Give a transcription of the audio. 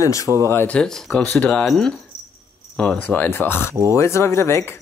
Vorbereitet. Kommst du dran? Oh, das war einfach. Oh, jetzt aber wieder weg.